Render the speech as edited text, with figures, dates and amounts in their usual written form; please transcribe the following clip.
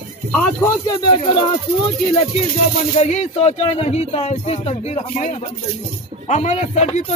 आंखों से बहकर आंसुओं की लकीर जो बन गई, सोचा नहीं था ऐसी तकदीर हमारी बन गई। हमारे सर जी तो।